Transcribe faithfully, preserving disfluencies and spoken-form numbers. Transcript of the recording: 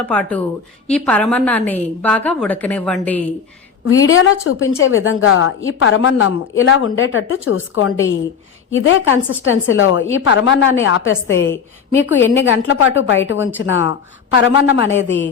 పాటు ఈ పరమన్నాన్ని బాగా ఉడకనివ్వండి. వీడియోలో చూపించే విధంగా ఈ పరమన్నం ఇలా ఉండేటట్టు చూసుకోండి. ఇదే కన్సిస్టెన్సీలో ఈ పరమన్నాన్ని ఆపేస్తే మీకు ఎన్ని గంటల పాటు బయట ఉంచినా పరమన్నం అనేది.